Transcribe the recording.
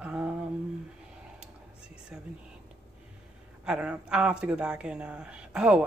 Let's see, 7, 8. I don't know. I'll have to go back and, oh,